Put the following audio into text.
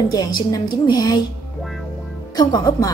Anh chàng sinh năm 92. Không còn úp mở.